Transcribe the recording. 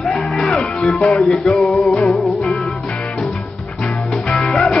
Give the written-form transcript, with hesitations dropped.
Let it out before you go.